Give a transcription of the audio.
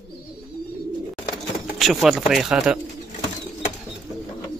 شوفوا هذا الفريخ هذا.